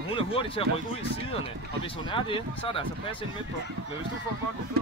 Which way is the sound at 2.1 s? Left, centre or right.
Centre.